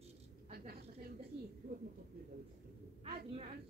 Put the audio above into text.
أقدر أحط لك اللي بدك اياه. شو اسم التطبيق اللي بتستخدمه؟ عادي ما.